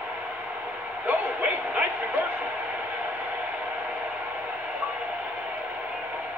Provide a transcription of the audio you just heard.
No, wait, nice reversal.